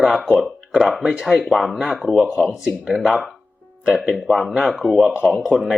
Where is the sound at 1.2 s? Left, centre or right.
Centre.